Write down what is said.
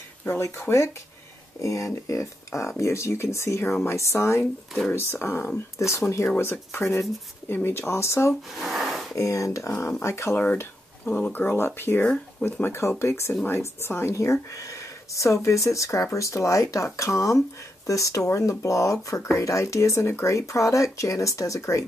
Really quick. And if, as you can see here on my sign, there's this one here was a printed image also. And I colored a little girl up here with my Copics and my sign here. So visit scrappersdelight.com, the store and the blog for great ideas and a great product. Janice does a great